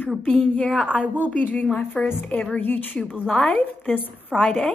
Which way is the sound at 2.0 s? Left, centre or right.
Centre.